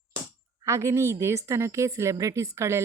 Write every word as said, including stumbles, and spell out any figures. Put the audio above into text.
ಹಾಗೆಯೇ ಈ ದೇವಸ್ಥಾನಕ್ಕೆ ಸೆಲೆಬ್ರಿಟೀಸ್ಗಳೆಲ್ಲ.